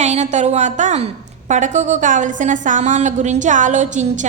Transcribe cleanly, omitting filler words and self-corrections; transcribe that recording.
అయిన తరువాత పడకకు కావలసిన సామాన్ల గురించి ఆలోచించాను.